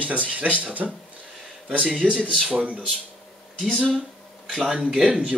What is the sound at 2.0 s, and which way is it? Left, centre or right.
Speech, right.